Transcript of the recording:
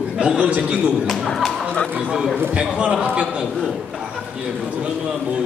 먹어 제낀 거거든요. 그 100호 하나 받겠다고 예, 뭐 드라마 뭐.